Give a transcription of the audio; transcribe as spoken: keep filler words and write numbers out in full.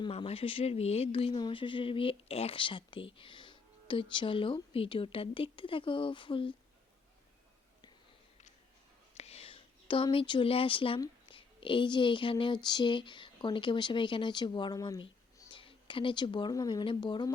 মামা শ্বশুরের বিয়ে, দুই মামা শ্বশুরের বিয়ে একসাথে। তো চলো ভিডিওটা দেখতে থাকো ফুল। তো আমি চলে আসলাম। এই যে এখানে হচ্ছে কনেকে বসাবে, এখানে হচ্ছে বড় মামি, এখানে হচ্ছে বড় মামি মানে বড়।